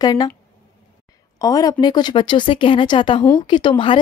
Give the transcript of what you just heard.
करना। और अपने कुछ बच्चों से कहना चाहता हूँ कि तुम्हारे।